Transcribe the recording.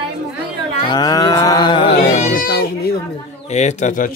Ah. Estados Unidos, mira. Esta está.